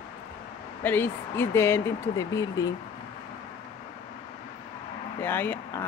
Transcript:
But it's the ending to the building. The